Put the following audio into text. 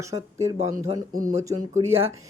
দাসত্বের বন্ধন উন্মোচন করিয়া।